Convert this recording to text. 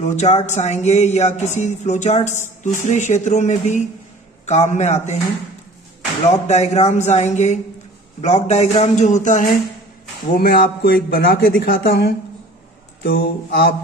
फ्लोचार्ट्स आएंगे या किसी फ्लोचार्ट्स दूसरे क्षेत्रों में भी काम में आते हैं। ब्लॉक डायग्राम्स आएंगे। ब्लॉक डायग्राम जो होता है वो मैं आपको एक बना के दिखाता हूँ, तो आप।